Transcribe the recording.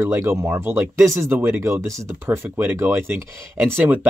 Lego Marvel. Like, this is the way to go. This is the perfect way to go, I think. And same with